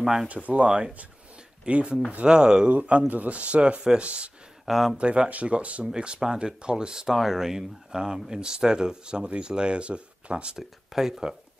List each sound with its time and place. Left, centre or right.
0.0 s speech: centre
0.3 s speech: right
2.7 s speech: right
4.6 s speech: centre
4.9 s speech: right
10.9 s speech: centre